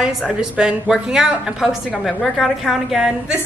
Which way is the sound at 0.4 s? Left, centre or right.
Centre.